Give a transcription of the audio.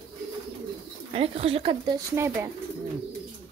على كيخرج لك هاد الشنيبر.